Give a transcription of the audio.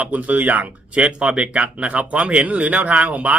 กุนซืออย่างเชสฟาเบกัสนะครับความเห็นหรือแนวทางของบาส